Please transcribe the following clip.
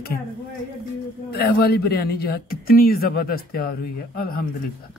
तह वाली बिरयानी जो है कितनी ज़बरदस्त तैयार हुई है, अल्हम्दुलिल्लाह।